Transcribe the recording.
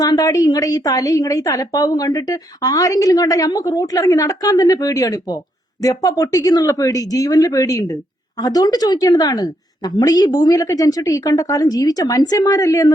താടി ഇങ്ങടെ ഈ തലയും ഇങ്ങടെ ഈ തലപ്പാവും കണ്ടിട്ട് ആരെങ്കിലും കണ്ടാ ഞമ്മക്ക് റോട്ടിലിറങ്ങി നടക്കാൻ തന്നെ പേടിയാണ് ഇപ്പോ. ഇതെപ്പ പൊട്ടിക്കുന്നുള്ള പേടി, ജീവനിൽ പേടിയുണ്ട്. അതുകൊണ്ട് ചോദിക്കേണ്ടതാണ്, നമ്മൾ ഈ ഭൂമിയിലൊക്കെ ജനിച്ചിട്ട് ഈ കണ്ട കാലം ജീവിച്ച മനുഷ്യന്മാരല്ലേ എന്ന്.